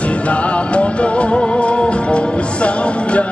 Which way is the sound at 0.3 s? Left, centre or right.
Left.